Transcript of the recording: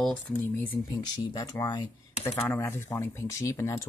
From the amazing pink sheep. That's why I found out when actually spawning pink sheep, and that's